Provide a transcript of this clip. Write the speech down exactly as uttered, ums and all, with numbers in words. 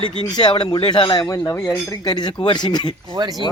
King છે આપણે મુલેઠાના, એમાં નવી એન્ટ્રી કરી છે કુંવરસિંહ. કુંવરસિંહ.